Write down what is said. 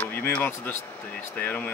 You move on to the steering wheel.